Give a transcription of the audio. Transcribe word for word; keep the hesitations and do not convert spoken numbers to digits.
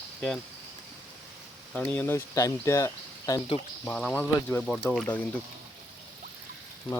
কেন? কারণ ইয়ান টাইমটা টাইম তো ভালো মাছ বাজছে ভাই, বড্ড বড্ড কিন্তু।